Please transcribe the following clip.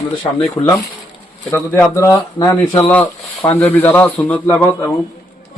আপনাদের সামনেই খুললাম। এটা যদি আপনারা নেন ইনশাল্লাহ পাঞ্জাবি যারা সুন্নত লেবাস এবং